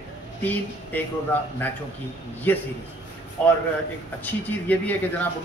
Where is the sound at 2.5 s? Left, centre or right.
Centre.